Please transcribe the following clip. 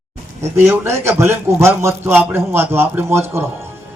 એ તો એવું નહીં કે ભલે કુંભાર મત તો આપણે શું વાંધો, આપણે મોજ કરો.